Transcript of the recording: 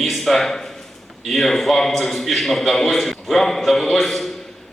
Міста, і вам це успішно вдалося. Вам вдалося.